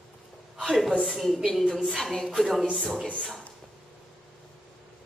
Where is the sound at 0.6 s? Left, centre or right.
Centre.